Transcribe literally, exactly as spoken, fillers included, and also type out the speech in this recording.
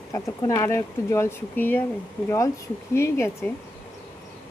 ততক্ষণে আরও একটু জল শুকিয়ে যাবে, জল শুকিয়েই গেছে।